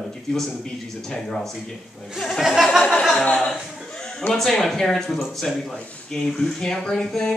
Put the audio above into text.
Like, if you listen to the Bee Gees at 10, you're obviously gay. Like, I'm not saying my parents would send me to like gay boot camp or anything.